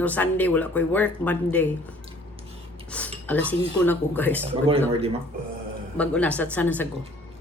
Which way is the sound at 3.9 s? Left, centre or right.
Centre.